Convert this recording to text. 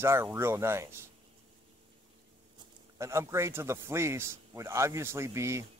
Are real nice. An upgrade to the fleece would obviously be